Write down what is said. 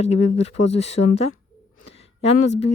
Gibi bir pozisyonda. Yalnız bir